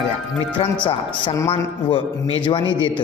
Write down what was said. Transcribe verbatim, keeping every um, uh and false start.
मित्रांचा सन्मान व मेजवानी देत.